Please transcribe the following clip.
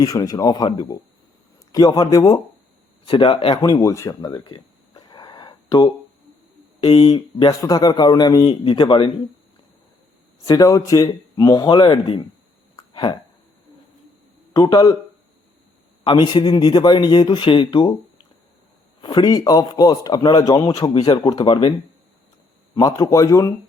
শুনেছেন, অফার দেব। কি অফার দেব সেটা এখনই বলছি আপনাদেরকে। তো এই ব্যস্ত থাকার কারণে আমি দিতে পারিনি। সেটা হচ্ছে মহালয়ার দিন, হ্যাঁ, টোটাল আমি সেদিন দিতে পারিনি যেহেতু, সেহেতু free of cost আপনারা জন্মছক বিচার করতে পারবেন। মাত্র কয়জন?